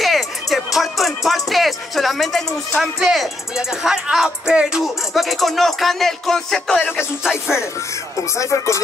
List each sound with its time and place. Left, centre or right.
0.0 s music: centre
0.7 s speech: centre
6.9 s music: centre
8.4 s speech: left